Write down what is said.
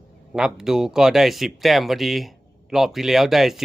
นับดูก็ได้10แต้มพอดี รอบที่แล้วได้